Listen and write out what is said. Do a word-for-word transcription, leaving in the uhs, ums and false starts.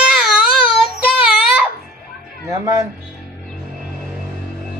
Nyaman.